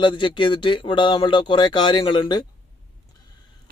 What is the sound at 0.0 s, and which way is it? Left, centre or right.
A man's voice, centre.